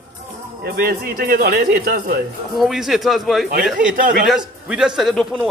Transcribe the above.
Yeah, but you see, thing is, all these haters, boy. Oh, we haters, boy. All these haters, we just said it open.